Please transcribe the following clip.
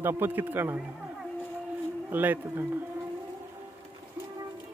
ದಪ್ಪದ ಕಿತ್ಕೋಣ, ಅಲ್ಲೇ ಐತೆ.